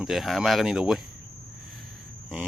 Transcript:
แต่หามากันนี่เดี๋ยวเว้ย